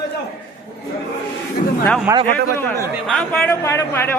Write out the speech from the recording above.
ના, મારા ફોટો બતાવો. હા, પાડો પાડો પાડો.